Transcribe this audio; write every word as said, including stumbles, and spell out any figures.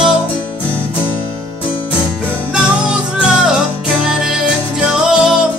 Who knows love can endure.